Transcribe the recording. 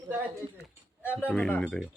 তুমি এমনি।